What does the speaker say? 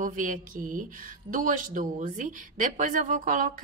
Vou vir aqui, duas 12, depois eu vou colocar.